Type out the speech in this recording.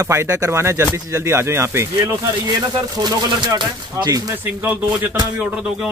फायदा करवाना है, जल्दी से जल्दी आ जाओ यहाँ पे। ये लो सर, ये ना sir solo colour chart है, आप इसमें सिंगल दो जितना भी ऑर्डर दोगे।